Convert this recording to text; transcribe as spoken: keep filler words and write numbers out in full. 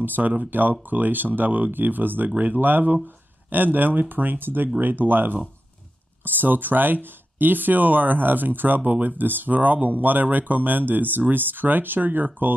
Sort of calculation that will give us the grade level, and then we print the grade level. So try, if you are having trouble with this problem, what I recommend is restructure your code.